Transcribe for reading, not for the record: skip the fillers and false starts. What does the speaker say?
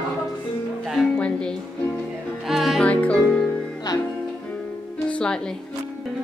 Wendy. Michael. Hello. Slightly.